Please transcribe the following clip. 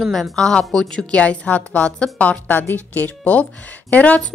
Եմ ահա պոչուկի այս հատվածը պարտադիր կերպով, հեռացնում։